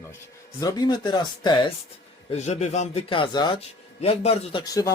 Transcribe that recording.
Zrobimy teraz test, żeby Wam wykazać, jak bardzo ta krzywa.